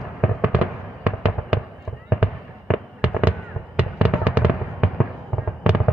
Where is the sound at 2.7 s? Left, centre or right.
Centre.